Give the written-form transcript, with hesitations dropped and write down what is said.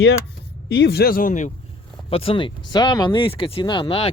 Є. І вже дзвонив. Пацани, сама низька ціна на.